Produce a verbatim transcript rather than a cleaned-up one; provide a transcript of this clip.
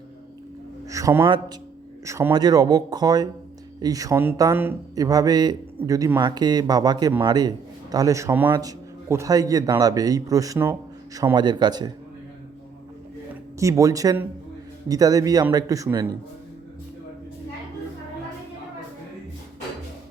সমাজ, সমাজের অবক্ষয়, এই সন্তান এভাবে যদি মাকে বাবাকে মারে তাহলে সমাজ কোথায় গিয়ে দাঁড়াবে, এই প্রশ্ন সমাজের কাছে। কি বলছেন গীতা দেবী, আমরা একটু শুনে নিই।